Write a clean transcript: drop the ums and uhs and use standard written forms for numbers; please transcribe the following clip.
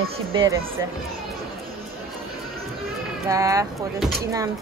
چی برسه. و خودش اینم.